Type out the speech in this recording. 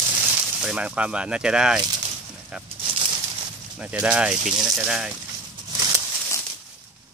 ปริมาณความหวานน่าจะได้นะครับ น่าจะได้ปีนี้น่าจะได้